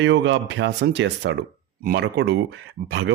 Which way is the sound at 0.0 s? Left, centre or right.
Right.